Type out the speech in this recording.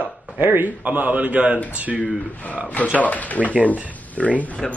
Harry. I'm only going to Coachella. Weekend 3.